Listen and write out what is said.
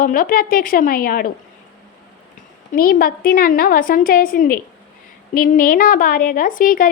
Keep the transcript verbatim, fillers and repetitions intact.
ప్రత్యక్షమయ్యాడు. నీ భక్తి నన్ను వశం చేసింది. నిన్నే నా భార్యగా స్వీకరి.